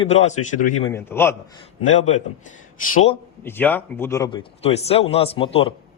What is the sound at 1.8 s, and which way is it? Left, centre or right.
Speech, left.